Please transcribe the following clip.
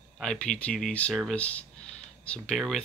IPTV service. So bear with